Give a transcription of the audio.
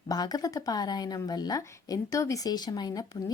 భాగవత పారాయణం వల్ల ఎంతో విశేషమైన పుణ్య.